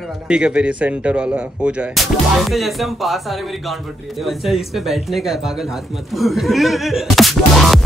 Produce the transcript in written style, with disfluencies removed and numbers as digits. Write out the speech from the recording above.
ठीक है, फिर ये सेंटर वाला हो जाए। जैसे जैसे हम पास आ रहे हैं मेरी गांड फट रही है। अच्छा इस पे बैठने का है पागल, हाथ मत।